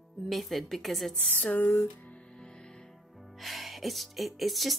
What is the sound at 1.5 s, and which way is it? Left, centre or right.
Music, left.